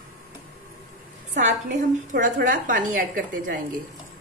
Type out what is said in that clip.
साथ में हम थोड़ा थोड़ा पानी ऐड करते जाएंगे।